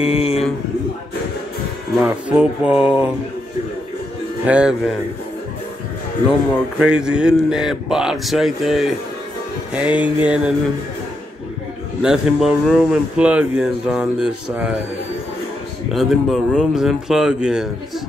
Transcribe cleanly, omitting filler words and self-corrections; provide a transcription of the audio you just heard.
My football heaven. No more crazy internet box right there hanging, and nothing but room and plugins on this side. Nothing but rooms and plugins.